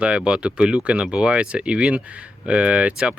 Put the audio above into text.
Багато пилюки, набивається, і ця